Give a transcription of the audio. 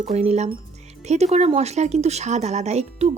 করে নিলাম। থেতো করা মশলার কিন্তু স্বাদ আলাদা, একটু।